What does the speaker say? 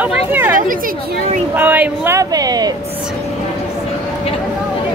Over here. It's a jewelry box. Oh, I love it.